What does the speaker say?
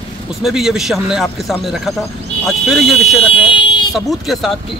उसमें भी ये विषय हमने आपके सामने रखा था। आज फिर ये विषय रख रहे हैं सबूत के साथ कि।